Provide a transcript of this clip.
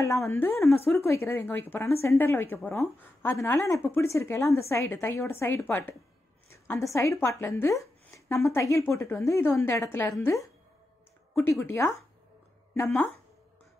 எல்லாம் வந்து நம்ம சுருக்கு வைக்கிறது எங்கே வைக்க போகிறோம்னா சென்டரில் வைக்க போகிறோம். அதனால நான் இப்போ பிடிச்சிருக்கேன் அந்த சைடு தையோட சைடு பார்ட்டு, அந்த சைடு பார்ட்லேருந்து நம்ம தையல் போட்டுட்டு வந்து இது அந்த இடத்துல இருந்து குட்டி குட்டியாக நம்ம